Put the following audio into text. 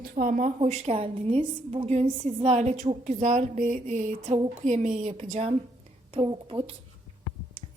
Mutfağıma hoş geldiniz. Bugün sizlerle çok güzel bir tavuk yemeği yapacağım. Tavuk but.